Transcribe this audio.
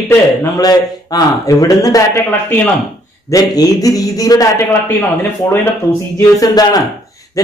നമ്മള് എവിടുന്ന് data collect ചെയ്യണം, then ഏത് രീതിയിൽ ഡാറ്റ കളക്ട് ചെയ്യണം, അതിനെ ഫോളോ ചെയ്യേണ്ട പ്രൊസീജിയേഴ്സ് എന്താണ്.